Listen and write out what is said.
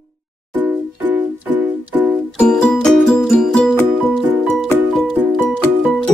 (no speech)